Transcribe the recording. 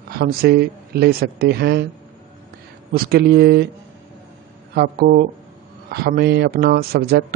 हमसे ले सकते हैं। उसके लिए आपको हमें अपना सब्जेक्ट।